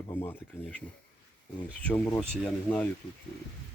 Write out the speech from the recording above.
Мати, звісно. В цьому році я не знаю, тут.